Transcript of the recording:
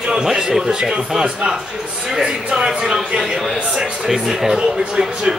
Much safer second half. Cleveland card.